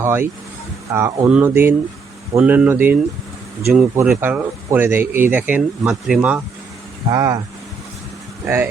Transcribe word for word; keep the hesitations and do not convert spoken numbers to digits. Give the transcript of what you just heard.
হয়, অন্য দিন অন্যান্য দিন জঙ্গিপুর রেফার করে দেয়। এই দেখেন মাতৃমা, হ্যাঁ।